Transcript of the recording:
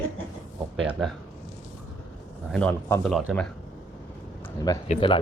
68นะ ให้นอนคว่ำตลอดใช่ไหม เห็นไหมเห็นใต้ลาย